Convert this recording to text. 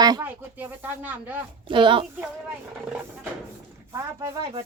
ໄວ້ ก๋วยเตี๋ยวไปตักน้ำเด้อ เออ เอา พาไปไว้